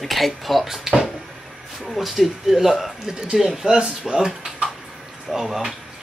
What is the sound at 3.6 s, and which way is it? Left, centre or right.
Speech, centre.